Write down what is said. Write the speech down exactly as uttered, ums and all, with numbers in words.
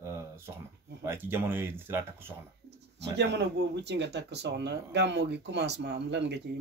soxna. Waaye ci jamono yooyu ci laa takk soxna. Ci jamono boobu ci nga takk soxna, gàmmoo gi commencement am lan nga ci?